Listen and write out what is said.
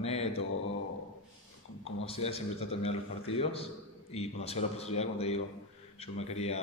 O como sea, siempre trato de mirar los partidos y cuando sea la posibilidad, como te digo, yo me quería.